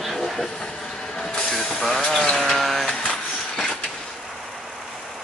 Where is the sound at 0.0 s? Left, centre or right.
Centre.